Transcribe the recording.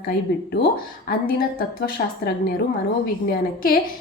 ಕೈಬಿಟ್ಟು ಅಂದಿನ ತತ್ವಶಾಸ್ತ್ರಜ್ಞರು ಮನೋವಿಜ್ಞಾನಕ್ಕೆ.